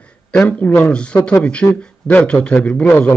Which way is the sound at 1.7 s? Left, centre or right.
Left.